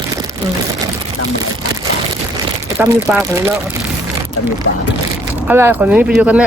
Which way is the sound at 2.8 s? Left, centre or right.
Centre.